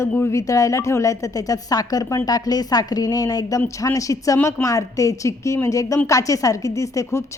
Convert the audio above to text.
गूळ वितळायला ठेवलाय, तर त्याच्यात साखर पण टाकले. साखरीने ना एकदम छान अशी चमक मारते चिक्की, म्हणजे एकदम काचेसारखी दिसते खूप.